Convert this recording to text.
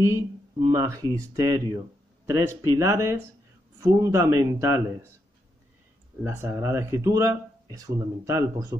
Y magisterio. Tres pilares fundamentales. La Sagrada Escritura es fundamental, por supuesto.